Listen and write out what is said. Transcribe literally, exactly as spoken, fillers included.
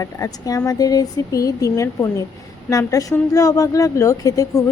আজকে আমাদের রেসিপি ডিমের পনির। নামটা শুনলে অবাক লাগলেও খেতে খুবই।